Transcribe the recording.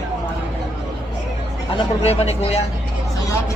Anong problema ni Kuya?